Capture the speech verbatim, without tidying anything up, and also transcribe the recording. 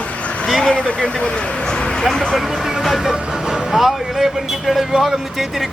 ജീവനൊടുക്കേണ്ടി വന്നത്. രണ്ട് പെൺകുട്ടികളുടെ അച്ഛൻ, ആ ഇളയ പെൺകുട്ടിയുടെ വിവാഹം നിശ്ചയിച്ചിരിക്കും.